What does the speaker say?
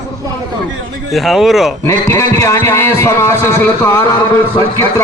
ఊరు? నెట్టికంటి ఆంజనేయ స్వామి ఆశీస్సులతో ఆర్ఆర్ సంకీర్తన.